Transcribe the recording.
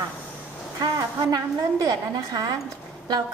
ค่ะ พอน้ำเริ่มเดือดแล้วนะคะ เรา